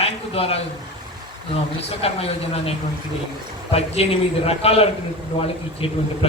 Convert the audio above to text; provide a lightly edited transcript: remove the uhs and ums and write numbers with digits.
Bank ద్వారా విశ్వకర్మ యోజన అనేటువంటిది 18 రకాలైనటువంటి వాళ్ళకి ఇచ్చేటువంటి.